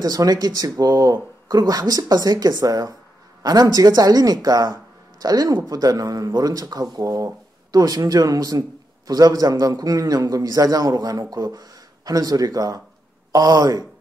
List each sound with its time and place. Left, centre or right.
0.0 s speech: right